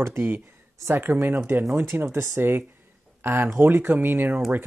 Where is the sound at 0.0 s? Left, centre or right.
Right.